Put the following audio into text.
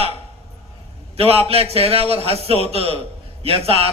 तेव्हा आपल्या चेहऱ्यावर हास्य होतं. याचा.